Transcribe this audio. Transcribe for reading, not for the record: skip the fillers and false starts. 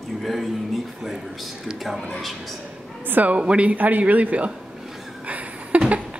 Very unique flavors, good combinations. So how do you really feel?